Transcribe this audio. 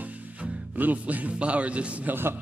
Little flowers that smell up.